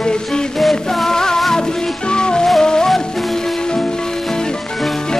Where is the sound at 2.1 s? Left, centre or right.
Left.